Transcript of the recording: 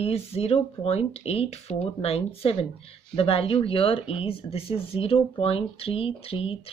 Is 0.8497. The value here is, this is 0.333.